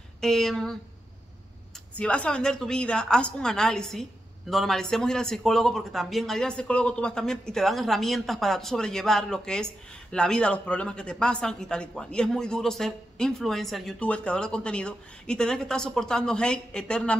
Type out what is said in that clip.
Si vas a vender tu vida, haz un análisis. Normalicemos ir al psicólogo, porque también al ir al psicólogo tú vas también y te dan herramientas para tú sobrellevar lo que es la vida, los problemas que te pasan y tal y cual. Y es muy duro ser influencer, youtuber, creador de contenido y tener que estar soportando hate eternamente.